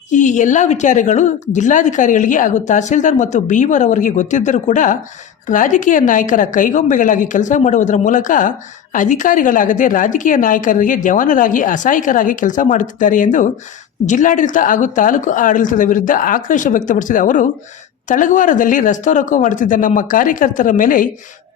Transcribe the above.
ಈ ಎಲ್ಲ ವಿಚಾರಗಳು ಜಿಲ್ಲಾಧಿಕಾರಿಗಳಿಗೆ ಹಾಗೂ ತಹಸೀಲ್ದಾರ್ ಮತ್ತು ಬಿಇಒರವರಿಗೆ ಗೊತ್ತಿದ್ದರೂ ಕೂಡ ರಾಜಕೀಯ ನಾಯಕರ ಕೈಗೊಂಬೆಗಳಾಗಿ ಕೆಲಸ ಮಾಡುವುದರ ಮೂಲಕ ಅಧಿಕಾರಿಗಳಾಗದೆ ರಾಜಕೀಯ ನಾಯಕರಿಗೆ ಜವಾನರಾಗಿ ಅಸಹಾಯಕರಾಗಿ ಕೆಲಸ ಮಾಡುತ್ತಿದ್ದಾರೆ ಎಂದು ಜಿಲ್ಲಾಡಳಿತ ಹಾಗೂ ತಾಲೂಕು ಆಡಳಿತದ ವಿರುದ್ಧ ಆಕ್ರೋಶ ವ್ಯಕ್ತಪಡಿಸಿದ ಅವರು, ತಳಗವಾರದಲ್ಲಿ ರಸ್ತಾ ರೋಕೋ ಮಾಡುತ್ತಿದ್ದ ನಮ್ಮ ಕಾರ್ಯಕರ್ತರ ಮೇಲೆ.